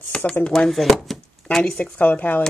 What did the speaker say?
I think one's a 96 color palette.